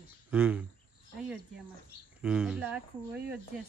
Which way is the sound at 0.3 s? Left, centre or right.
Centre.